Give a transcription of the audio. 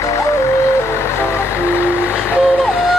(no speech)